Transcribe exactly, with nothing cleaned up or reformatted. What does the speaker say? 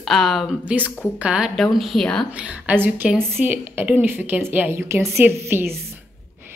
Um, this cooker down here, as you can see, I don't know if you can, yeah, you can see this.